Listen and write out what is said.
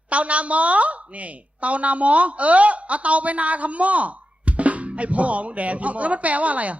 เตานาหมอ นี่ เตานาหมอ เออ เอาเตาไปนาทำหม้อ ให้พ่อมึงแดกที่หม้อ แล้วมันแปลว่าอะไรอ่ะ